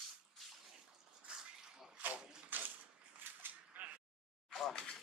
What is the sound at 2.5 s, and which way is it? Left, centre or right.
Bathtub, right.